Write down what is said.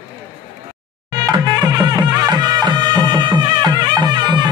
(no speech)